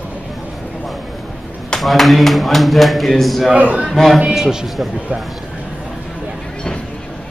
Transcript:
Pardon me, on deck is Martin. So she's got to be fast.